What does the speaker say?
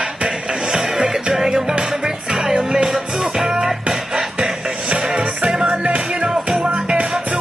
Make a dragon wanna retire, man, I'm too hot. Say my name, you know who I am. I'm too.